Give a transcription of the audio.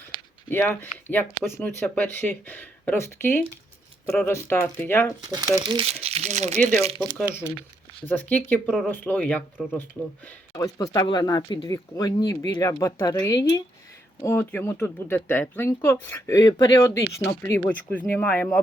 Я, як почнуться перші ростки проростати, я покажу, зніму відео, покажу, за скільки проросло і як проросло. Ось поставила на підвіконні біля батареї. От йому тут буде тепленько. Періодично плівочку знімаємо.